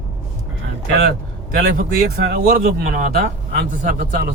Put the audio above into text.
आणि त्याला त्याला फक्त एक सांगा, वर झोप म्हणा. आता आमचं सारखं चालू.